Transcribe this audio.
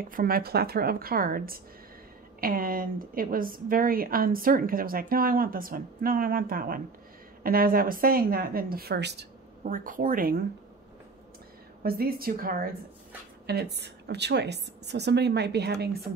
From my plethora of cards. And it was very uncertain because it was like, no, I want this one. No, I want that one. And as I was saying that in the first recording was these two cards, and it's of choice. So somebody might be having some